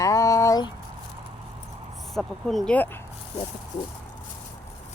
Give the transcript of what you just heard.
าย สรรพคุณเยอะใบผักกูด